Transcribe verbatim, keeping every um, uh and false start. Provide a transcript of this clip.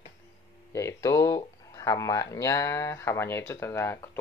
Yaitu hamanya, hamanya itu tentang.